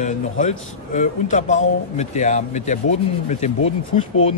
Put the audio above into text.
Holzunterbau mit dem Boden, Fußboden.